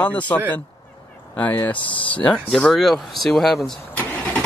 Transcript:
On to something. Ah, yes. Yeah, give her a go. See what happens.